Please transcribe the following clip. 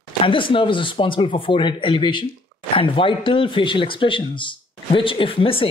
And this nerve is responsible for forehead elevation and vital facial expressions, which if missing